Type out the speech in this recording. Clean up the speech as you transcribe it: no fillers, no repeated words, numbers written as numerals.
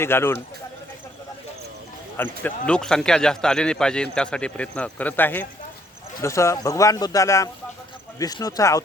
घालून आणि लोकसंख्या जास्त आली नाही पाहिजे, त्यासाठी प्रयत्न करत आहे. जसं भगवान बुद्धाला विष्णूचा.